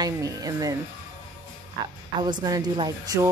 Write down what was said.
Me, and then I was gonna do like jewelry.